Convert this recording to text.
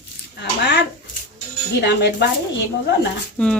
আমার গ্রামের বাড়ি বোঝো না।